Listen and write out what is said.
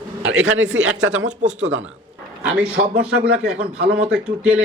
আর এখানে নিচ্ছি 1 চা চামচ পোস্ত দানা। আমি সব মশলাগুলোকে এখন ভালো মতো একটু টেলে।